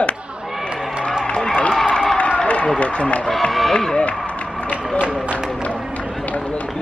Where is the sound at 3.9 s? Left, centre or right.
Left.